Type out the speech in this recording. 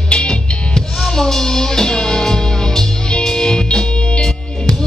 Come on now.